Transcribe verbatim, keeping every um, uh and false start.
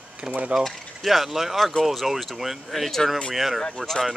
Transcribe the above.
Can win it all? Yeah, like our goal is always to win any tournament we enter. We're trying.